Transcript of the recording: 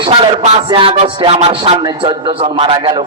সালের 5ই আগস্টে আমার সামনে 14 জন মারা গেল।